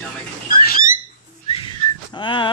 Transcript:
Hello?